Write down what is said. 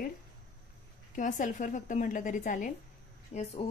किंवा सल्फर फक्त म्हटलं तरी चालेल, SO.